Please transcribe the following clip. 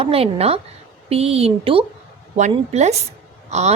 என்னன்னா P into 1 plus R.